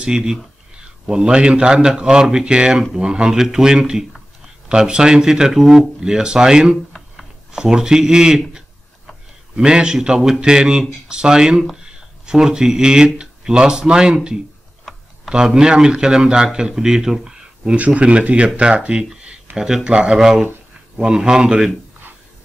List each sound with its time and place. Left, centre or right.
0.0 s speech: centre
9.6 s speech: centre
17.6 s speech: right
20.2 s speech: centre